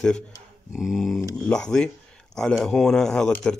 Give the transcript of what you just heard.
لحظي على هنا هذا الترتيب.